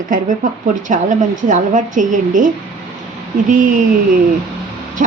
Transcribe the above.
కరివేపాకు పొడి చాలా మంచిది, అలవాటు చేయండి. ఇది.